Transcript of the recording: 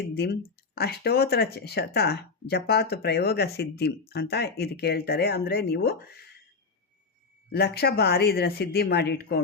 ಸಿದ್ಧಿಂ ಅಷ್ಟೋತ್ತರ ಶತ ಜಪಾತು ಪ್ರಯೋಗ ಸಿದ್ಧಿಂ ಅಂತ ಇದು ಕೇಳ್ತಾರೆ. ಅಂದರೆ ನೀವು ಲಕ್ಷ ಬಾರಿ ಇದನ್ನು ಸಿದ್ಧಿ ಮಾಡಿ ಇಟ್ಕೊಂಡು.